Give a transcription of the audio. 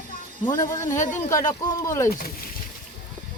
মনে করছেন সেদিন কয়টা কম্বল হয়েছে।